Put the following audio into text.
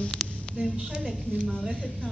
והם חלק ממערכת.